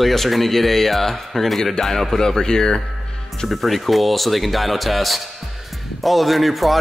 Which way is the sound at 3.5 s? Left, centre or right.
Centre.